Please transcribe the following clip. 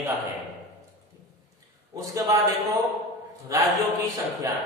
का है। उसके बाद देखो राज्यों की संख्या।